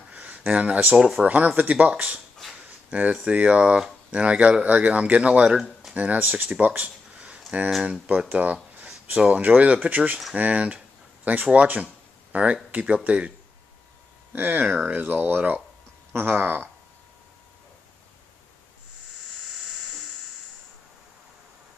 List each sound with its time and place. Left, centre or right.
0.1 s a sound: right
0.5 s speech: right
0.9 s speech: centre
1.2 s speech: right
5.6 s a sound: centre
5.9 s speech: right
11.6 s a sound: right
12.7 s speech: right
14.3 s speech: right